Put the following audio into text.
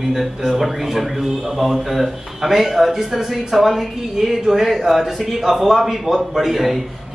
That what we should do about हमें जिस तरह से एक सवाल है कि ये जो है जैसे कि एक अफवाह भी बहुत बड़ी है।